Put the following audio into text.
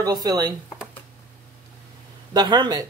Virgo feeling. The Hermit.